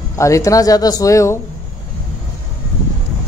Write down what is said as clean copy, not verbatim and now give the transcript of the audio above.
और इतना ज़्यादा सोए हो।